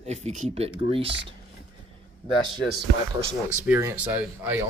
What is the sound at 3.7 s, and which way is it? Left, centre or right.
Speech, centre.